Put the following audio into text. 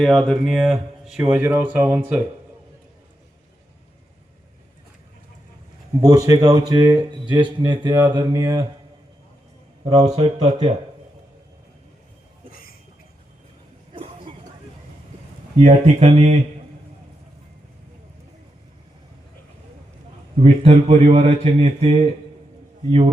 आदरणीय शिवाजीराव सावंत सर, बोशेगावचे ज्येष्ठ नेते आदरणीय रावसाहेब तात्या, या ठिकाणी विठ्ठल परिवाराचे नेते.